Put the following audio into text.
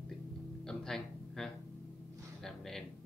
Âm thanh ha, làm nền.